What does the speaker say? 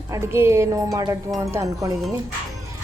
ಅಡುಗೆ ಏನು ಮಾಡೋದು ಅಂತ ಅಂದ್ಕೊಂಡಿದ್ದೀನಿ.